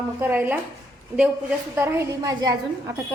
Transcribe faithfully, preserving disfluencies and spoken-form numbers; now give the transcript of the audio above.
करायला. देवपूजा सुद्धा राहिली माझी अजून आता.